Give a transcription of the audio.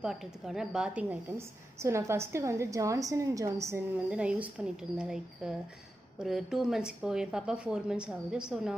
குளிப்பாட்டுறதுக்கான bathing items. So நான் first வந்து Johnson and Johnson வந்து நான் யூஸ் பண்ணிகிட்டு இருந்தேன். லைக் ஒரு 2 மந்த்ஸ். இப்போது என் பாப்பா 4 மந்த்ஸ் ஆகுது. ஸோ நான்